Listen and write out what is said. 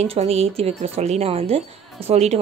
வந்து ஏற்றி வைக்கிற சொல்லி நான் வந்து சொல்லிட்டு.